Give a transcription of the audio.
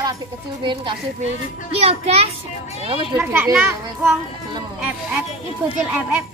Adik kecil Bin, kasih Bin. Iya, guys. Ya wis. Mergakna wong FF, iki bocil FF.